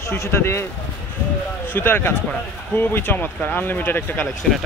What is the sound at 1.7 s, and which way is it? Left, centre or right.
Speech, left.